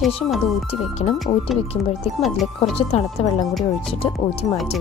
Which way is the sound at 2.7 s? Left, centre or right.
Left.